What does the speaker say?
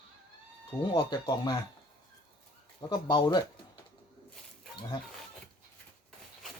ถุงออกจากกล่องมา แล้วก็เบาด้วย นะฮะ